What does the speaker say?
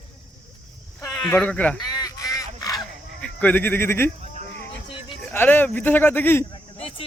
বড় কাকড়া কই? দেখি দেখি দেখি। আরে বিদ্যাসাগর দেখি।